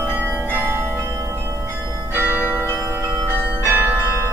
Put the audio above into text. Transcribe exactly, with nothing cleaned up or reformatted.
(no speech)